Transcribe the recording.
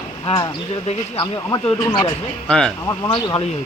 হ্যাঁ, আমি যেটা দেখেছি, আমার যতটুকু নলেজ আছে, আমার মনে হয় যে ভালোই হয়েছে।